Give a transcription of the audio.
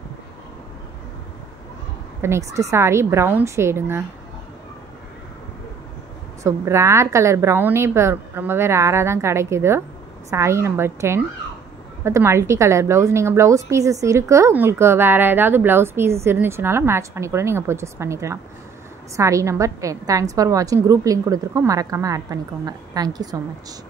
இப்போ next sari brown ஷேடுங்க. So rare colour ப்ரௌனே இப்போ ரொம்பவே ரேராக தான் கிடைக்குது. Saree number 10 with multi colour blouse. நீங்கள் ப்ளவுஸ் பீசஸ் இருக்குது, உங்களுக்கு வேறு ஏதாவது ப்ளவுஸ் பீசஸ் இருந்துச்சுனாலும் மேட்ச் பண்ணி கூட நீங்கள் பர்ச்சேஸ் பண்ணிக்கலாம். Saree number 10. Thanks for வாட்சிங். குரூப் லிங்க் கொடுத்துருக்கோம், மறக்காமல் ஆட் பண்ணிக்கோங்க. Thank you so much.